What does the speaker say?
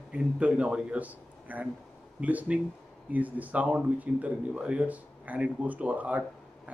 enter in our ears, and listening is the sound which enter in our ears and it goes to our heart.